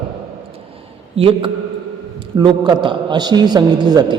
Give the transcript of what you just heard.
एक लोककथा अशीही सांगितली जाते.